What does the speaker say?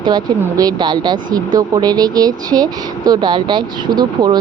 দেখতে পাচ্ছেন মুগের ডালটা সিদ্ধ করে রেখেছে। তো ডালটা শুধু ফোড়ন।